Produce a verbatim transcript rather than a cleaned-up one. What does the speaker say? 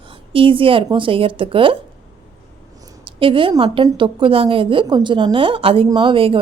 ஈஸியாக இருக்கும் செய்யறதுக்கு. இது மட்டன் தொக்கு தாங்க. இது கொஞ்சம் நான் அதிகமாக வேக.